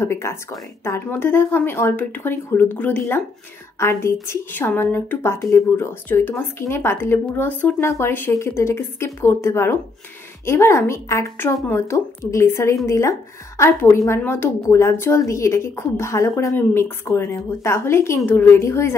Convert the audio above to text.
কাজ করে। তার মধ্যে দেখো আমি অল্প একটুখানি হলুদ গুঁড়ো দিলাম আর দিচ্ছি সামান্য একটু পাতিলেবুর রস। যদি তোমার স্কিনে পাতিলেবুর রস স্যুট না করে সেক্ষেত্রে এটাকে স্কিপ করতে পারো। এবার আমি এক ড্রপ মতো গ্লিসারিন দিলাম আর পরিমাণ মতো গোলাপ জল দিয়ে এটাকে খুব ভালো করে আমি মিক্স করে নেব, তাহলে কিন্তু রেডি হয়ে যাবে।